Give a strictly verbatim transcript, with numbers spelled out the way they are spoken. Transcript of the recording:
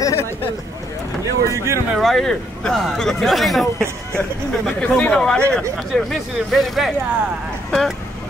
Then where you get them at right here. The casino. The casino right here. You just miss it and bet it back. Yeah.